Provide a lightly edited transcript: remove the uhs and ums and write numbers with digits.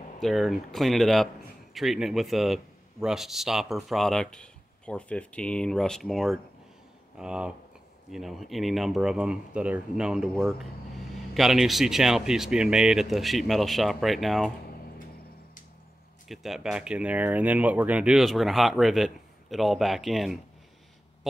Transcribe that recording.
There and cleaning it up, treating it with a rust stopper product, Por 15, Rust Mort, you know, any number of them that are known to work. Got a new C-channel piece being made at the sheet metal shop right now. Get that back in there. And then what we're going to do is we're going to hot rivet it all back in.